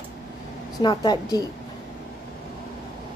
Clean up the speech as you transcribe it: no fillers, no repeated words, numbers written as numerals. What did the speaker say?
It's not that deep.